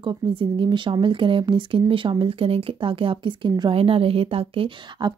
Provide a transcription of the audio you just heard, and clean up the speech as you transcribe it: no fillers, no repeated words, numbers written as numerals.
को अपनी ज़िंदगी में शामिल करें, अपनी स्किन में शामिल करें ताकि आपकी स्किन ड्राई ना रहे, ताकि आप।